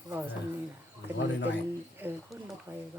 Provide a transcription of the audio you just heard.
เว้าส่ำนี้ล่ะ เพิ่นเป็นคนบ่ค่อยเว